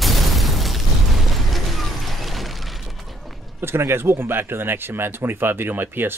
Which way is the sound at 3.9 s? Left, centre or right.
Right.